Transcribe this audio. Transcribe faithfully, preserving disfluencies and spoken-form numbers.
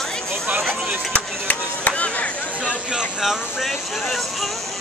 Go, go, Power Rangers!